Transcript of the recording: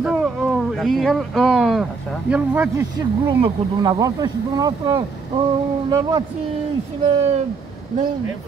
El face și glume cu dumneavoastră și dumneavoastră le luați și le.